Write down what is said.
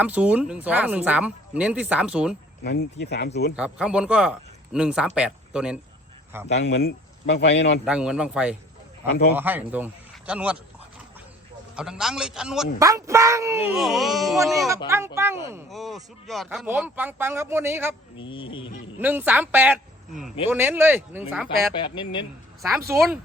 30 12 13 เน้นที่ 30 นั้นที่30 ครับ ข้างบนก็ 138 ตัวเน้น ดังเหมือนบังไฟแน่นอน ดังเหมือนบังไฟ ฟันธง ขอให้ ตรง จานวด เอาดังๆเลยจานวด ปังปังงวดนี้ครับปังปัง โอ้สุดยอด ครับผมปังปังครับงวดนี้ครับ นี่ 138 ตัวเน้นเลย 138 8เน้นเน้น 30